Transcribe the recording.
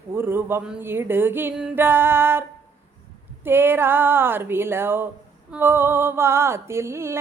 உருவம் இடுகின்றார். தேரார் விலோவா.